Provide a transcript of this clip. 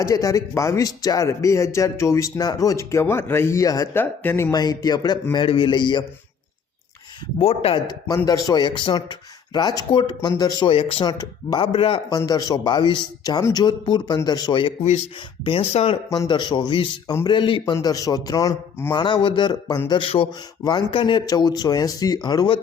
આજે તારીખ 22/4/2024ના રોજ કેવા રહ્યા હતા તેની માહિતી આપણે મેળવી લઈએ. બોટાદ 1561, રાજકોટ 1561, બાબરા 1522, જામજોધપુર 1521, ભેંસાણ 1520, અમરેલી 1503, માણાવદર 1500, વાંકાનેર 1480, હળવદ.